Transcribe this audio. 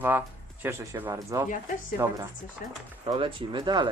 Cieszę się bardzo. Ja też się Dobra. Bardzo cieszę. To lecimy dalej.